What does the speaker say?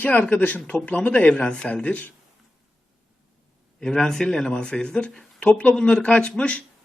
Arkadaşın toplamı da evrenseldir. Evrenselin eleman sayısıdır. Topla bunları kaçmış?